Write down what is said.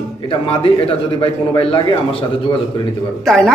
এটা মাদি, এটা যদি ভাই কোনো ভাই লাগে আমার সাথে যোগাযোগ করে নিতে পারবে। তাই না?